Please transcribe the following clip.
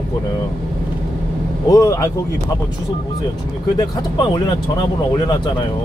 거는. 거기 봐봐, 주소 보세요. 그 내가 카톡방에 올려놨, 전화번호 올려놨잖아요.